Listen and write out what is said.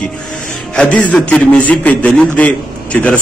حدیث د ترمذی په دلیل دی چې د.